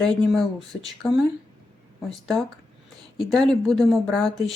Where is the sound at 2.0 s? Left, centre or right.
Centre.